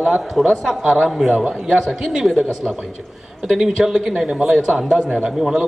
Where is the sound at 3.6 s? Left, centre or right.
Centre.